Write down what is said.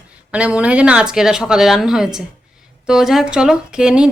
মানে মনে হয় যে না আজকে এটা সকালে রান্না হয়েছে। তো যাই হোক চলো খেয়ে নিই।